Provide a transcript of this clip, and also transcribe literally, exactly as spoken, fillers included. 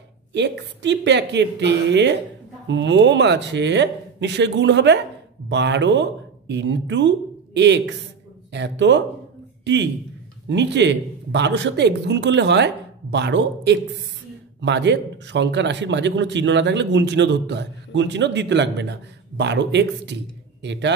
XT প্যাকেটে মোম আছে, নিশ্চয়ই গুণ হবে বারো ইন্টু এক্স এত টি। নিচে বারোর সাথে এক্স গুণ করলে হয় বারো এক্স। মাঝে সংখ্যা রাশির মাঝে কোনো চিহ্ন না থাকলে গুণ চিহ্ন ধরতে হয়, গুণ চিহ্ন দিতে লাগবে না। বারো এক্স টি এটা।